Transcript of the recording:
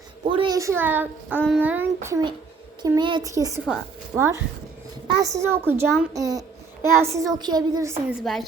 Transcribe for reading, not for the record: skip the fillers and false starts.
Burada yeşil alanların kime etkisi var. Ben size okuyacağım veya siz okuyabilirsiniz belki.